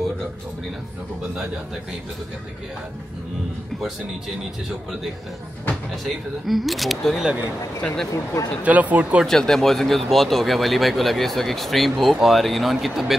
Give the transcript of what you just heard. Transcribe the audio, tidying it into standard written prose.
और रखता हूँ अपनी ना, कोई बंदा जाता है कहीं पे तो कहते हैं कि यार ऊपर से नीचे, नीचे से ऊपर देखता है, ऐसे ही फिर। भूख तो नहीं लग रही? चलते हैं फूड कोर्ट चलते हैं। चलो फूड कोर्ट चलते हैं boys and girls, बहुत हो गया। वली भाई को लग रही है इस वक्त एक्सट्रीम भूख और उनकी तबीयत।